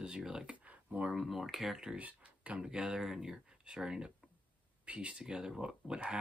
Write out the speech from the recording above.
As you're like more and more characters come together and you're starting to piece together what